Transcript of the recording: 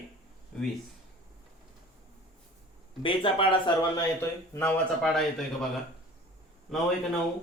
20. बेचा पाडा सर्वांना येतोय, नवाचा पाडा येतोय का बघा. 9 1 9.